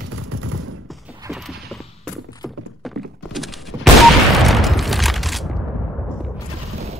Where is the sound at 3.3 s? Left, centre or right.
Centre.